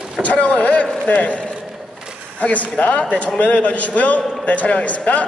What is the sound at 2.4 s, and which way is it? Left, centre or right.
A man's voice, left.